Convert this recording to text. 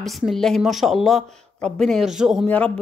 بسم الله ما شاء الله، ربنا يرزقهم يا رب.